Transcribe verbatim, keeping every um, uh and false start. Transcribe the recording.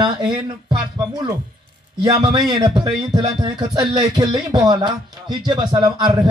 ይሄን part በሙሉ እያመመኝ የነበረኝ ትላንት ከጸለይክልኝ በኋላ ሂጄ በሰላም አረፈ።